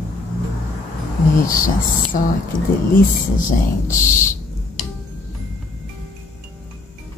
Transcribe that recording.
Veja só que delícia, gente.